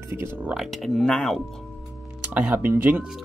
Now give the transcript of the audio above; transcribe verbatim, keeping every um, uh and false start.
Figures right now. I have been Jinx.